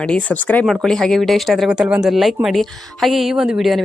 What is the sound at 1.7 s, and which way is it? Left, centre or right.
A woman's voice, centre.